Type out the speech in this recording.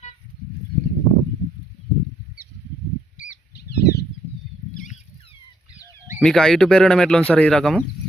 మీకు హైట్ పెరగడం ఎట్లా ఉంది సార్ ఈ రకము?